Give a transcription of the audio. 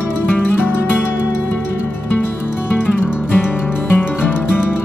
(no speech)